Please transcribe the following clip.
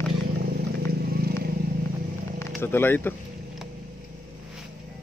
Setelah itu?